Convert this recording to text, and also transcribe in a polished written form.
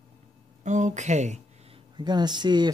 Okay, we're gonna see